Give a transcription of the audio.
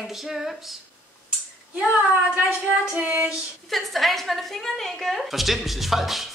Eigentlich hübsch. Ja, gleich fertig. Wie findest du eigentlich meine Fingernägel? Versteht mich nicht falsch.